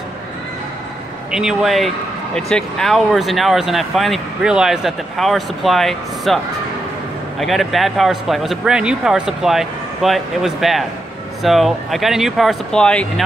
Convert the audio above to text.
Anyway, it took hours and hours, and I finally realized that the power supply sucked. I got a bad power supply. It was a brand new power supply, but it was bad. So I got a new power supply, and now